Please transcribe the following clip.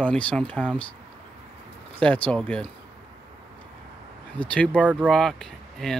Funny sometimes. But that's all good. The two-barred rock and